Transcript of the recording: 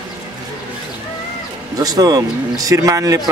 जस्तो श्रीमानले।